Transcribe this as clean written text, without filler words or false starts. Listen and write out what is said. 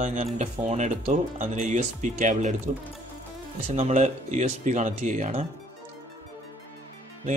ഞാൻ എന്റെ ഫോൺ എടുത്തു, അതിന് USB cable എടുത്തു. ശേഷം നമ്മൾ USB connect ചെയ്യുകയാണ്.